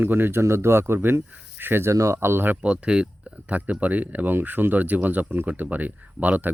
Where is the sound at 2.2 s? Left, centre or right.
Right.